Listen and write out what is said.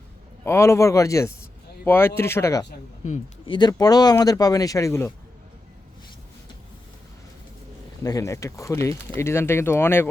All over gorgeous, 3500 টাকা। ঈদের পরেও আমাদের পাবেন এই শাড়িগুলো। দেখেন একটা খুলি, এই ডিজাইনটা কিন্তু অনেক।